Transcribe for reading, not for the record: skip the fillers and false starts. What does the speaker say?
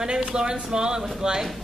My name is Lauren Small. I'm with GLEIF.